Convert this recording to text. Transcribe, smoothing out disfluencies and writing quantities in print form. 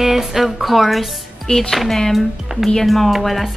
Is, of course, H&M. Hindi yan mawawala.